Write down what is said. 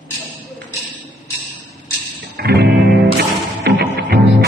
(no speech)